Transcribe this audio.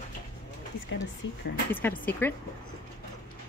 He's got a secret. He's got a secret?